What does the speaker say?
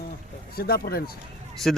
Siddapura line sir.